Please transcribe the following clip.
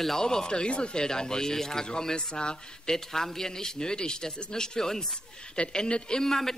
Laube auf der Rieselfelder. Nee, Herr Kommissar, das haben wir nicht nötig. Das ist nichts für uns. Das endet immer mit